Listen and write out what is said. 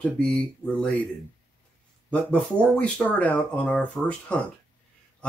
to be related. But before we start out on our first hunt,